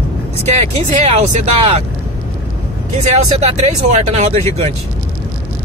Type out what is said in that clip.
Diz que é 15 reais, você dá 15 reais, você dá 3 voltas na roda gigante.